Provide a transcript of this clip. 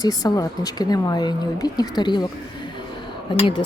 Ці салатнички немає ні обідніх тарілок, ні.